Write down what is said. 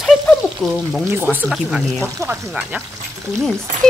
철판볶음 먹는 것 같은 기분이에요. 버터 같은 거 아니야? 이거는.